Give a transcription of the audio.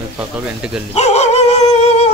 పక్కకు ఇంటికి వెళ్ళి.